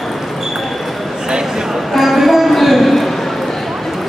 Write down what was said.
Table 22.